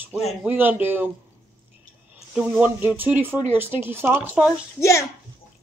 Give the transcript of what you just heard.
We gonna do. Do we want to do Tutti Frutti or Stinky Socks first? Yeah.